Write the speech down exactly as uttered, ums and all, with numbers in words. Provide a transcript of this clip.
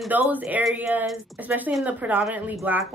In those areas, especially in the predominantly black